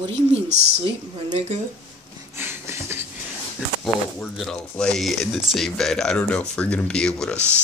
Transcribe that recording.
What do you mean sleep, my nigga? Well, we're gonna lay in the same bed. I don't know if we're gonna be able to.